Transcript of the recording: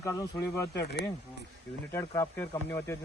ಸುಳಿ ಬರುತ್ತೆ ಹೇಳ್ರಿ. United crop care company ವತಿಯಿಂದ.